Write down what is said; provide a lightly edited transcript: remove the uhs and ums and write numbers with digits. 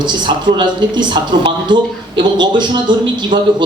ছাত্র রাজনীতি ছাত্র বান্ধব এবং গবেষণাধর্মী কিভাবে।